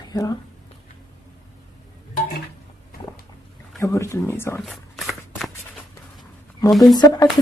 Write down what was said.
الأخيرة يا برج الميزان. ما بين 7.